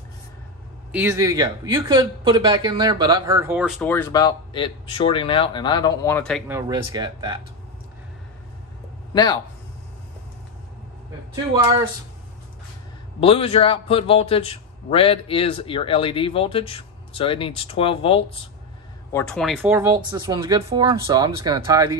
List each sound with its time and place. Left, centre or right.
0.9 s speech: centre
9.1 s speech: centre
11.5 s speech: centre
13.2 s a man's voice: centre
19.1 s speech: centre